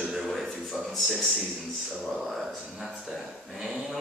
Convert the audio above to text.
Their way through fucking 6 seasons of our lives, and that's that, man.